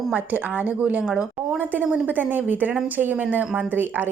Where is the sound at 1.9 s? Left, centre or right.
Right.